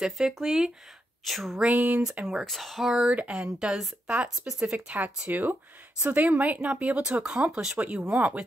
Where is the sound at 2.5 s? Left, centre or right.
Centre.